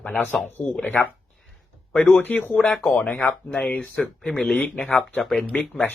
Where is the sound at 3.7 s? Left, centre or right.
Left.